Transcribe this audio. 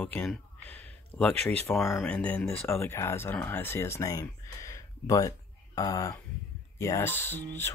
Luxuries Farm, and then this other guy's, I don't know how to say his name, but yeah, that's